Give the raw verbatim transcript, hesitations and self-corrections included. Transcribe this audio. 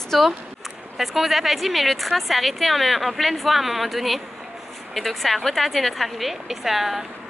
Parce qu'on vous a pas dit, mais le train s'est arrêté en, en pleine voie à un moment donné. Et donc ça a retardé notre arrivée et ça.